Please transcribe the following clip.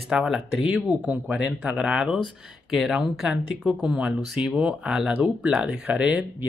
Estaba la tribu con 40 grados, que era un cántico como alusivo a la dupla de Jared y